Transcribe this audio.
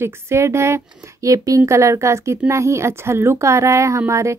Shade है। ये pink colour का कितना ही अच्छा लुक आ रहा है हमारे।